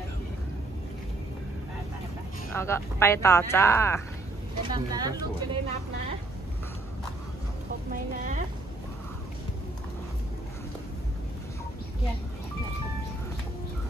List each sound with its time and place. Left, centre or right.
2.5 s speech: centre
4.6 s speech: centre
7.9 s speech: right